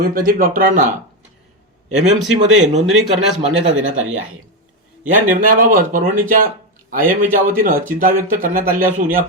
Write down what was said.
Homeopathic डॉक्टरांना MMCमध्ये नोंदणी करण्यास मान्यता देण्यात आली आहे. या निर्णयाबाबत परभणीच्या IMAच्या वतीनं चिंता व्यक्त करण्यात आली असून या.